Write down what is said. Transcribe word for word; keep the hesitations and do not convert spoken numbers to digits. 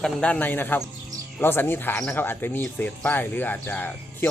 กันด้านในนะครับ เราสันนิษฐานนะครับ อาจจะมีเศษฝ้ายหรืออาจจะเขี้ยว